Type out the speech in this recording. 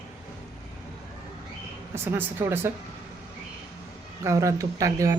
असं मस्त थोडंसं गावरान तूप टाक देवा.